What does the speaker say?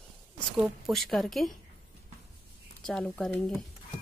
इसको पुश करके चालू करेंगे।